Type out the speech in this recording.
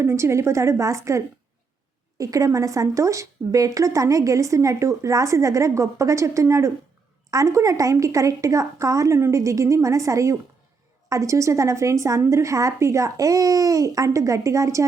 నుంచి వెళ్ళిపోతాడు భాస్కర్. ఇక్కడ మన సంతోష్ బెట్లో తనే గెలుస్తున్నట్టు రాశి దగ్గర గొప్పగా చెప్తున్నాడు. అనుకున్న టైంకి కరెక్ట్గా కార్ల నుండి దిగింది మన సరయు. అది చూసిన తన ఫ్రెండ్స్ అందరూ హ్యాపీగా ఏ అంటూ గట్టిగా అరిచారు.